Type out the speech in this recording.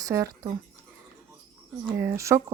Десерту. Шоколад.